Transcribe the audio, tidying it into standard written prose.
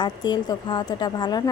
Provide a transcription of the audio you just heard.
আর তেল তো খাওয়া অতটা ভালো না।